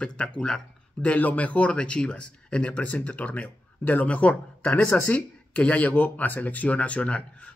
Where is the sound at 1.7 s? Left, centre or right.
Centre.